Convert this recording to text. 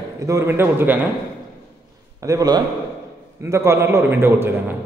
இது ஒரு விண்டோ கொடுத்துருக்காங்க. அதே போல் இந்த கார்னரில் ஒரு விண்டோ கொடுத்துருக்காங்க.